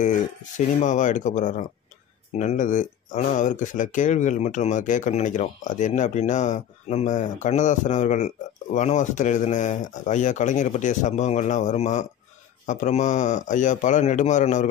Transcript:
சினிமாவாக எடுக்க போகிறாராம். நல்லது. ஆனால் அவருக்கு சில கேள்விகள் மட்டும் நம்ம கேட்கணும்னு நினைக்கிறோம். அது என்ன அப்படின்னா, நம்ம கண்ணதாசன் அவர்கள் வனவாசத்தில் எழுதின ஐயா கலைஞரை பற்றிய சம்பவங்கள்லாம் வருமா? அப்புறமா ஐயா பழ நெடுமாறன் அவர்கள்.